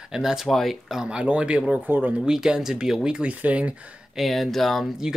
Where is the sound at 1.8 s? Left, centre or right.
Right.